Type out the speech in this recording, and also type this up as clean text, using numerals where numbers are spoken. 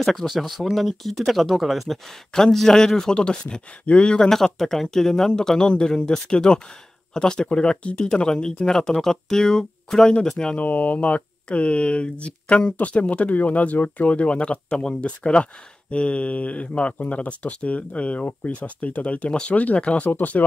策としてそんなに効いてたかどうかがですね、感じられるほどですね、余裕がなかった関係で何度か飲んでるんですけど、果たしてこれが効いていたのか効いてなかったのかっていうくらいのですね、実感として持てるような状況ではなかったもんですから、こんな形として、お送りさせていただいてます。正直な感想としては、